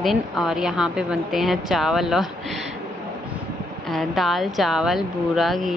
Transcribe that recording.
दिन। और यहाँ पे बनते हैं चावल और दाल चावल बूरा घी।